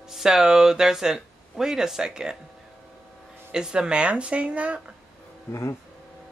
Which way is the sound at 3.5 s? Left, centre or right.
Centre.